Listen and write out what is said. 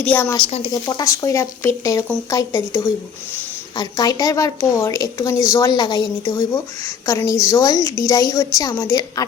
দিয়া মাঝখান থেকে পটাশ কইরা পেটটা এরকম কাইটটা দিতে হইব। আর কাইটারবার পর একটুখানি জল লাগাইয়া নিতে হইব, কারণ এই জল দিরাই হচ্ছে আমাদের।